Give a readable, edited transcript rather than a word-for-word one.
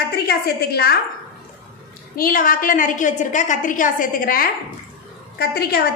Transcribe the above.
கத்திரிக்காய் சேர்த்துக்கலாம். நீல வாக்கில் நறுக்கி வச்சுருக்க கத்திரிக்காய் சேர்த்துக்கிறேன். கத்திரிக்காய்.